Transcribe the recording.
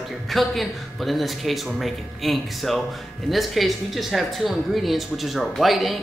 You're cooking, but in this case, we're making ink. So in this case, we just have two ingredients, which is our white ink.